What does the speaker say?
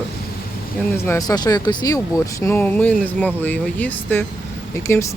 Я не знаю, Саша якось їв борщ, але ми не змогли його їсти. Якимсь.